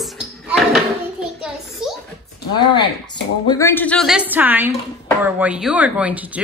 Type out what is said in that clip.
I will take a sheet. All right, so what we're going to do this time, or what you are going to do,